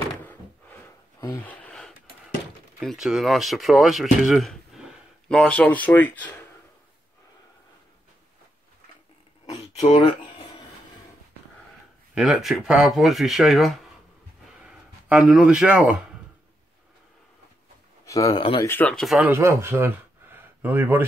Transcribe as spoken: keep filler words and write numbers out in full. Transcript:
Into the nice surprise, which is a nice ensuite. Toilet, electric power point for your shaver, and another shower. So, and an extractor fan as well. So, everybody.